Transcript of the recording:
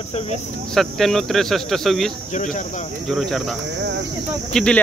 26. 976326 0410. 0410. किती दिले?